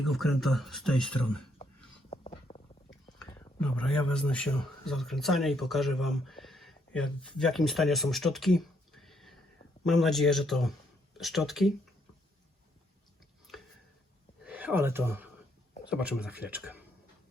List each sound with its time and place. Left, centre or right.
0.0 s speech: centre
2.0 s a sound: left
3.3 s a man's voice: centre
14.4 s speech: centre